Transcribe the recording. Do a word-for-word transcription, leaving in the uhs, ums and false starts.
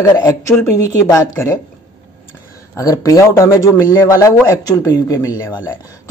अगर actual PV की बात करें, अगर पे आउट हमें जो मिलने वाला है वो एक्चुअल पीवी पे मिलने वाला है।